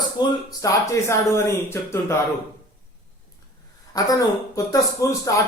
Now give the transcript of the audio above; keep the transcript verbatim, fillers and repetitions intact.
School start చేశాడు అని చెప్తుంటారు. అతను కొత్త స్కూల్ స్టార్ట్.